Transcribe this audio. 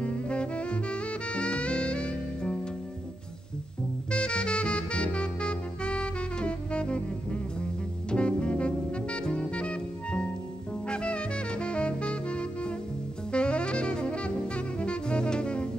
(no speech)